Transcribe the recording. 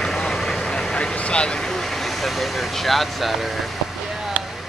I just saw the news and they said they heard shots out of her. Yeah.